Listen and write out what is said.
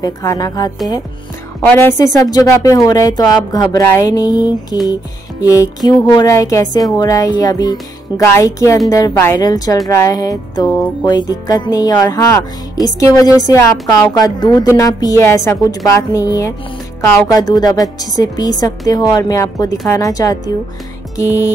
पे खाना खाते हैं। और ऐसे सब जगह पे हो रहा है, तो आप घबराए नहीं कि ये क्यों हो रहा है, कैसे हो रहा है। ये अभी गाय के अंदर वायरल चल रहा है, तो कोई दिक्कत नहीं है। और हाँ, इसके वजह से आप काऊ का दूध ना पिए ऐसा कुछ बात नहीं है। काऊ का दूध आप अच्छे से पी सकते हो। और मैं आपको दिखाना चाहती हूँ कि।